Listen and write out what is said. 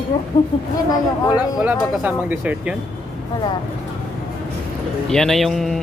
Yun na yung Wala ba kasamang dessert yun? Wala. Yan na yung